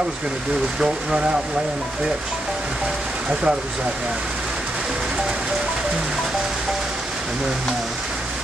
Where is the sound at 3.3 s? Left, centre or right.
Centre.